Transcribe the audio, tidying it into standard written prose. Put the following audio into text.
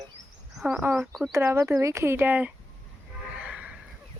હા, કૂતરા બધું વીખી જાય.